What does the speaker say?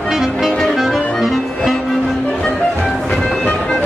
(no speech)